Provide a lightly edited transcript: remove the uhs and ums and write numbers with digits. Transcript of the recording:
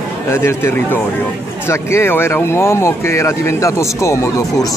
Del territorio. Zaccheo era un uomo che era diventato scomodo forse.